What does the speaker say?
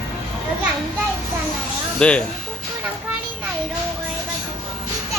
여기 앉아 있잖아요. 네. 여기 포크랑 칼이나 이런 거 해가지고 피자.